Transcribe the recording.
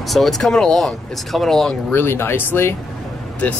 So it's coming along. It's coming along really nicely. This